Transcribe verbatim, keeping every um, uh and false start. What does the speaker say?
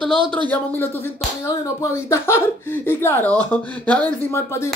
Lo otro, llamo mil ochocientos millones, no puedo evitar. Y claro, a ver si mal partido.